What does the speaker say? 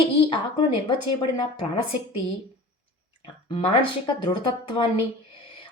ఈ ఆకులు నిల్వ చేయబడిన ప్రాణశక్తి మానసిక దృఢతత్వాన్ని,